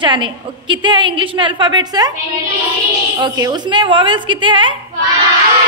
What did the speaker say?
जाने कितने हैं इंग्लिश में अल्फाबेट्स है? ओके, उसमें वॉवेल्स कितने हैं?